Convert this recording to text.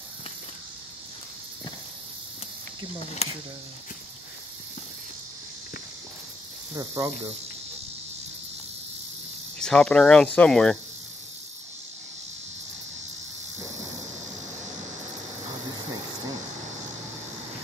Get my little shirt out. Where'd that frog go? He's hopping around somewhere. Oh, this snake stinks.